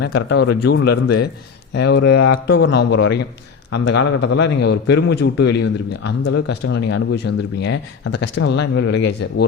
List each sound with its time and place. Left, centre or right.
0.0 s a man's voice: left